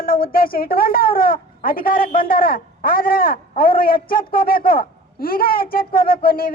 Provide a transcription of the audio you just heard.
ಅನ್ನೋ ಉದ್ದೇಶ ಇಟ್ಕೊಂಡು ಅವರು ಅಧಿಕಾರಕ್ಕೆ ಬಂದಾರ. ಆದ್ರ ಅವರು ಎಚ್ಚೆತ್ಕೋಬೇಕು, ಈಗ ಎಚ್ಚೆತ್ಕೋಬೇಕು. ನೀವು.